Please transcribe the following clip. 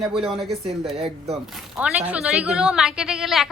বলে অনেকে সেল দেয় একদম। অনেক সুন্দর। এগুলো মার্কেটে গেলে।